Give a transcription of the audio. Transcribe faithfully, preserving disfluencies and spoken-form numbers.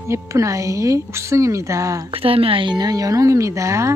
예쁜 아이 옥숭입니다. 그 다음에 아이는 연홍입니다.